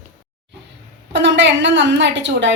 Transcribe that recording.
അപ്പം നമ്മുടെ എണ്ണ നന്നായിട്ട് ചൂടായി.